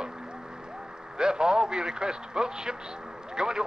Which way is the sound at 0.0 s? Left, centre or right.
Right.